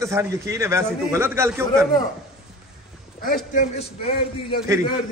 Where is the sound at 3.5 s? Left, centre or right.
Left.